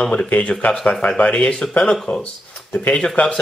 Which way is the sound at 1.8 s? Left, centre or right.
Centre.